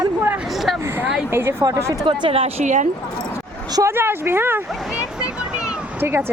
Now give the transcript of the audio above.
এই যে ফটোশুট করছে রাশিয়ান। সোজা আসবি, হ্যাঁ ঠিক আছে।